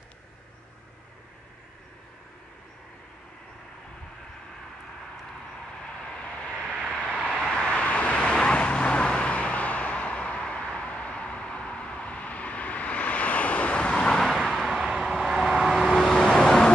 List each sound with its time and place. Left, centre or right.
5.9 s vehicle: centre
6.7 s vehicle: centre
7.5 s vehicle: left
14.7 s vehicle: centre
16.0 s vehicle: centre